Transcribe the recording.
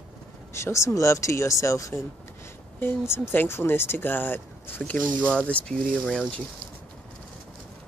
Show some love to yourself and some thankfulness to God for giving you all this beauty around you.